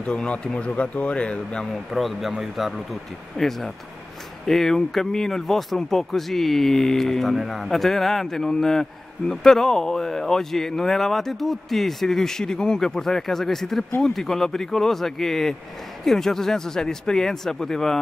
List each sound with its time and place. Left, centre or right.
0.0 s speech: centre
1.7 s speech: centre